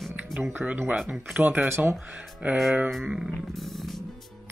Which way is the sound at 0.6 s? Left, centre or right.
Right.